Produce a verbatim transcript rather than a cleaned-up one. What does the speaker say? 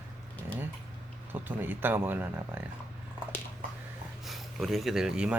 예. 토토는 이따가 먹으려나 봐요. 우리 애기들 이마.